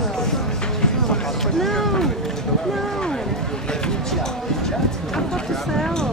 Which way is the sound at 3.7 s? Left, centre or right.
Centre.